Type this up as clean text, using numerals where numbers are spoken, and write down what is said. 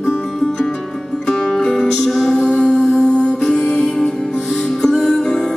Choking glue.